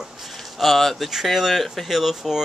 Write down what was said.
The trailer for Halo 4.